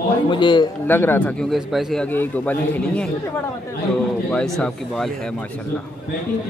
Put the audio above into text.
मुझे लग रहा था क्योंकि इस भाई से आगे एक दो बालें खेली हैं, तो भाई साहब की बाल है माशाल्लाह।